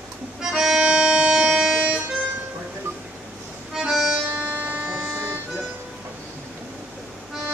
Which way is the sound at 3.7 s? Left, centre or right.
Centre.